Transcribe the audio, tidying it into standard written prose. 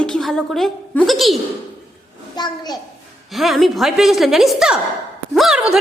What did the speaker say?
দেখি ভালো করে, মুখে কি? চকলেট। হ্যাঁ, আমি ভয় পেয়ে গেছিলাম জানিস তো, মারবো।